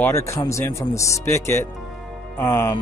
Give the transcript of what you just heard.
Water comes in from the spigot.